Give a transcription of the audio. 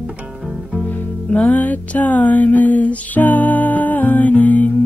My time is shining.